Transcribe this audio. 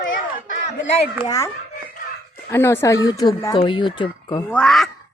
Live yan? Ano, sa YouTube ko, YouTube ko. Wah!